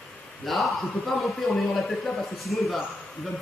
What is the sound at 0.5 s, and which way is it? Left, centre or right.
A man's voice, centre.